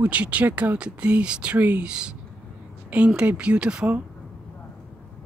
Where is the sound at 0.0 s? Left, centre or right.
Right.